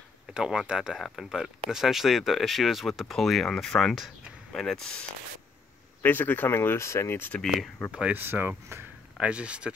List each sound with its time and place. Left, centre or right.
0.3 s speech: centre
6.0 s speech: left
8.1 s speech: right
9.2 s speech: centre